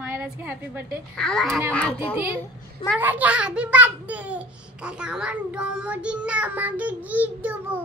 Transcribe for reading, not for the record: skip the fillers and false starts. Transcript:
মায়ের আজকে happy birthday, মানে আমার দিদির। মা কাকে হ্যাপি বার্থডে। কাকা আমার জন্মদিন না, আমাকে গিফট দেবো।